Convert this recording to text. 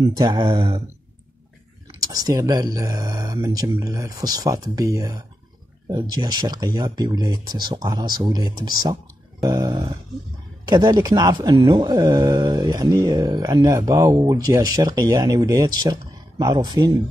نتاع استغلال منجم الفوسفات بالجهة الشرقية بولاية سوق أهراس وولاية تبسة. كذلك نعرف أنه يعني عنابة والجهة الشرقية، يعني ولايات الشرق، معروفين.